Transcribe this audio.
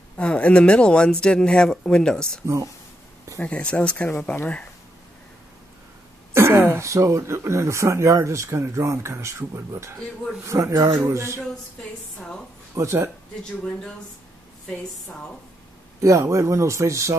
And the middle ones didn't have windows. No. Okay, so that was kind of a bummer. So in the front yard, this is kind of drawn kind of stupid, but front yard Did your was. windows face south? What's that? Did your windows face south? Yeah, we had windows facing south.